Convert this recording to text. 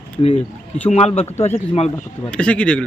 কিছু মাল বার করতে পারছে, কিছু মাল বার করতে পারছে। এসে কি দেখলেন?